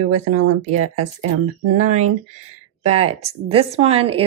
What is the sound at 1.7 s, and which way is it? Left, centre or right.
Speech, right.